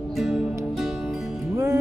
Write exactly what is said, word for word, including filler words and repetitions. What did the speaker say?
(no speech)